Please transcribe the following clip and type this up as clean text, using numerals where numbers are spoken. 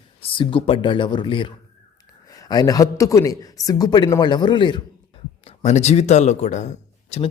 సిగ్గుపడ్డాళ్ళు ఎవరు లేరు. ఆయన హత్తుకొని సిగ్గుపడిన వాళ్ళు ఎవరూ లేరు. మన జీవితాల్లో కూడా చిన్న